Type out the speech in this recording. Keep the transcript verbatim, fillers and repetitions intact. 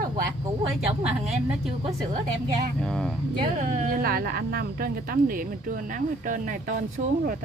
Quạt cũ ở chỗ mà thằng em nó chưa có sửa đem ra. À. Chứ với lại là anh nằm trên cái tấm điện mình trưa nắng ở trên này ton xuống rồi.